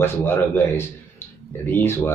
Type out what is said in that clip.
Suara guys. Jadi suara.